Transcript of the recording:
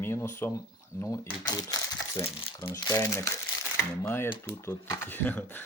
Мінусом. Ну і тут цим. Кронштейник немає. Тут от такі.